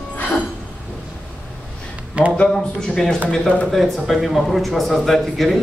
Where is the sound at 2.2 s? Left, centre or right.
Right.